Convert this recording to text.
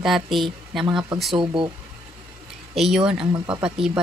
Dati na mga pagsubok. Iyon ang magpapatibay.